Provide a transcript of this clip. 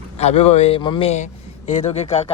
अभि भाऊ आहे, मम्मी आहे, हे दोघे का.